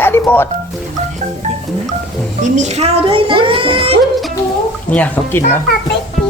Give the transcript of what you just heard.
รีโมท มีข้าวด้วยนะ เนี่ยเขากินนะ